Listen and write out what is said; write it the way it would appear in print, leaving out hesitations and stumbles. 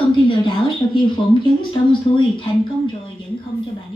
Công ty lừa đảo sau khi phỏng vấn xong xuôi thành công rồi vẫn không cho bạn.